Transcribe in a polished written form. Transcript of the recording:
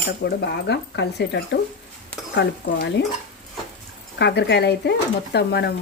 కూడా బాగా కలిసేటట్టు కలుపుకోవాలి. కాకరకాయలు అయితే మొత్తం మనం.